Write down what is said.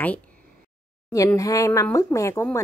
Nhìn hai mâm mứt me của mình.